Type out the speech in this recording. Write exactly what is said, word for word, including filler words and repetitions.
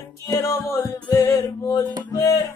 Quiero volver, volver.